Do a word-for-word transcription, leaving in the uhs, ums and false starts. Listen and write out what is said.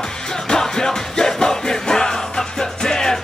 Pump it up, get bumping now. Up the dead.